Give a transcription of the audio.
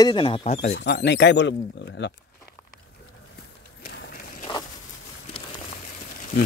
દે ને હાથમાં. હા, નહીં કાંઈ બોલો. હેલો.